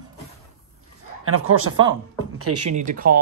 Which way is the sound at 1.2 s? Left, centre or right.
Right.